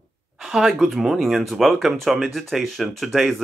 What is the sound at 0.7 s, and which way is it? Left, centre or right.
Speech, centre.